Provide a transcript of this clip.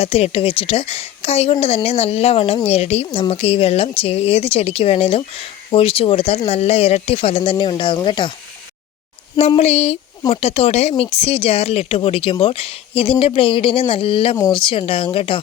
വെള്ളത്തിലിട്ട് വെച്ചിട്ട് കൈകൊണ്ട് തന്നെ നല്ലവണ്ണം ഞെരടി നമുക്ക് ഈ വെള്ളം ഏത് ചെടിക്ക് വേണേലും ഒഴിച്ചു കൊടുത്താൽ നല്ല ഇരട്ടി ഫലം തന്നെ ഉണ്ടാകും കേട്ടോ. നമ്മൾ ഈ മുട്ടത്തോട് മിക്സി ജാറിലിട്ട് പൊടിക്കുമ്പോൾ ഇതിന്റെ ബ്ലേഡിന് നല്ല മൂർച്ചയുണ്ടാകും കേട്ടോ.